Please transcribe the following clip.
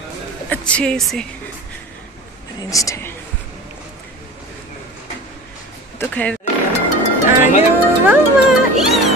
अच्छे से अरेंज्ड है। तो खैर।